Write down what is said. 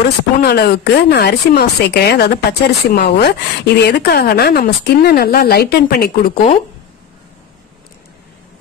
ஒரு ஸ்பூன் அளவுக்கு நான் அரிசி மாவு சேர்க்கிறேன், அதாவது பச்சரிசி மாவு. இது எதுக்காகனா நம்ம ஸ்கின்னை நல்லா லைட்டன் பண்ணி கொடுக்கும்.